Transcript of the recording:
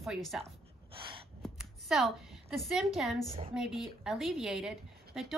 For yourself. So the symptoms may be alleviated, but